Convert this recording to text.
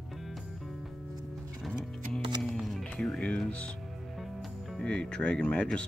Alright, and here is a Dragon Majesty.